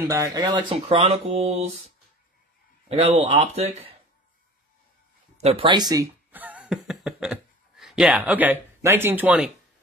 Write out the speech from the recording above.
Back. I got like some Chronicles. I got a little optic. They're pricey. Yeah, okay. 1920.